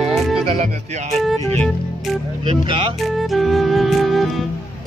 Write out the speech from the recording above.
Itu dalam hati hati. Geng ka?